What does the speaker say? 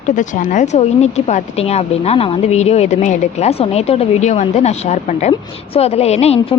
To the channel. So இன்றைக்கி பார்த்துட்டிங்க அப்படின்னா நான் வந்து வீடியோ எதுவுமே எடுக்கல. ஸோ நேற்றோட வீடியோ வந்து நான் ஷேர் பண்ணுறேன். ஸோ அதில் என்ன.